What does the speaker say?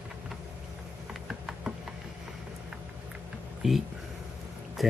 Y